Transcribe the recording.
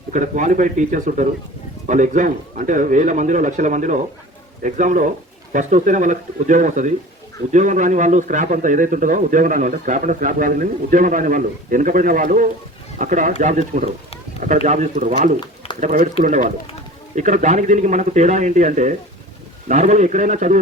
ఇక్కడ qualified teachers ఉంటారు. వాళ్ళు ఎగ్జామ్ అంటే వేల మందిలో, లక్షల మందిలో ఎగ్జామ్లో ఫస్ట్ వస్తేనే వాళ్ళకి ఉద్యోగం వస్తుంది. ఉద్యోగం రాని వాళ్ళు స్క్రాప్ అంతా ఏదైతే ఉంటుందో, ఉద్యోగం రాని వాళ్ళు, స్క్రాప్ అంటే స్క్రాప్ కాదు కానీ ఉద్యోగం రాని వాళ్ళు, వెనుకబడిన వాళ్ళు అక్కడ జాబ్ తెచ్చుకుంటారు. అక్కడ జాబ్ చేసుకుంటారు వాళ్ళు, అంటే ప్రైవేట్ స్కూల్ ఉండే వాళ్ళు. ఇక్కడ దానికి దీనికి మనకు తేడా ఏంటి అంటే, నార్మల్గా ఎక్కడైనా చదువు.